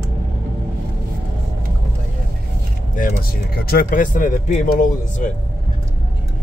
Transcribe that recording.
Nema, sine, kad čovjek prestane da pije, ima lovu za sve.